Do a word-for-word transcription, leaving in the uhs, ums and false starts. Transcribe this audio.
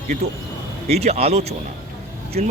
কিন্তু এই যে আলোচনা, চিন্ময়।